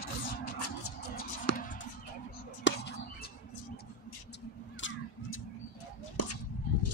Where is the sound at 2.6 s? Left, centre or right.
Left.